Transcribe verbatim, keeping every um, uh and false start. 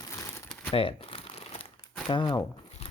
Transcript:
แปด เก้า